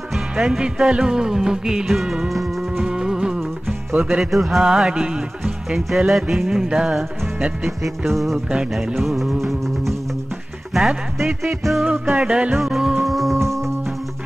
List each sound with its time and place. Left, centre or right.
0.4 s music: centre
2.2 s music: centre
2.8 s music: centre
5.4 s music: centre
7.6 s music: centre
10.7 s music: centre
11.8 s music: right
12.5 s music: centre
13.4 s music: right